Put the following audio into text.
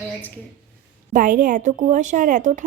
আজকে। বাইরে এত কুয়াশা আর এত।